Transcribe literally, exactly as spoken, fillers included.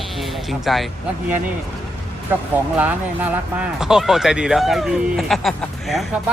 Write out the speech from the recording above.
จริงใจ แล้วเฮียนี่เจ้าของร้านเนี่ยน่ารักมาก โอ้โหใจดีแล้ว ใจดี แถมชาวบ้าน